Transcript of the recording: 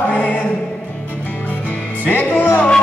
Take a load.